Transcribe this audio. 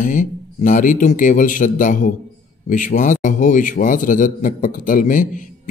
है। नारी तुम केवल श्रद्धा हो, विश्वास हो, विश्वास रजत पकतल में।